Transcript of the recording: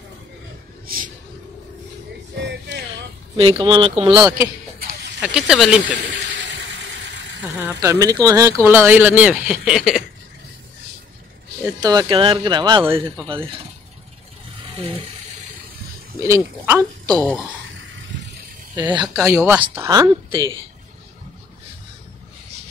Miren cómo han acumulado aquí. Aquí se ve limpio, miren. Ajá, pero miren cómo se han acumulado ahí la nieve. Esto va a quedar grabado, dice papá Dios. Miren cuánto. Cayó bastante.